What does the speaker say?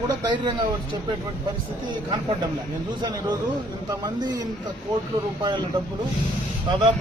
కూడా ధైర్యంగా వచ్చి చెప్పేటువంటి పరిస్థితి కనపడడం లేదు. నేను చూశాను ఈరోజు ఇంతమంది ఇంత కోట్ల రూపాయల డబ్బులు దాదాపు.